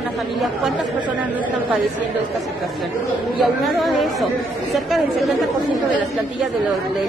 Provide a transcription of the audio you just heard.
Una familia, ¿cuántas personas no están padeciendo esta situación? Y aunado a eso, cerca del 70% de las plantillas de